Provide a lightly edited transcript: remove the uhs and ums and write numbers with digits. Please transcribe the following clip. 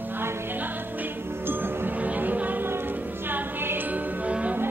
I another twig.